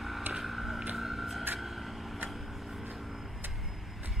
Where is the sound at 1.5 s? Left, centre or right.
Centre.